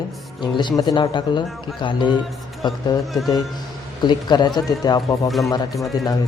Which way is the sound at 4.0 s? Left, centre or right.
Centre.